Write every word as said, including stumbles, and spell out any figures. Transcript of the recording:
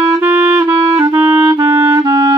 (no speech)